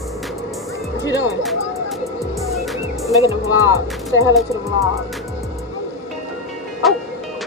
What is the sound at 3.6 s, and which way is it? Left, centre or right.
Speech, centre.